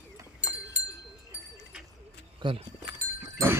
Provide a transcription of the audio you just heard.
Kala.